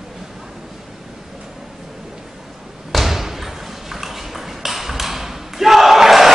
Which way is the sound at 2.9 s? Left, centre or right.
Centre.